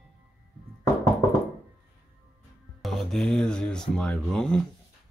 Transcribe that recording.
So this is my room.